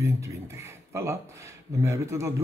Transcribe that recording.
Voilà, dan weten dat.